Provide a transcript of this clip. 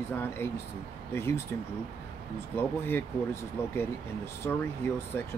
Design agency, the Houston Group, whose global headquarters is located in the Surry Hills section.